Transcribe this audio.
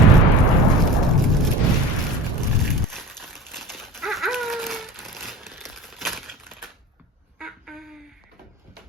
Aa. Aa.